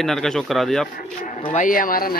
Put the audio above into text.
नर का शौक करा दिया आप। तो भाई ये हमारा।